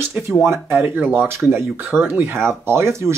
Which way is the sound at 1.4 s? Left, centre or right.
Right.